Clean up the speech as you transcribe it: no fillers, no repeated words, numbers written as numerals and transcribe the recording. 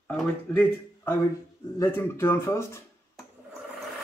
I will let him turn first.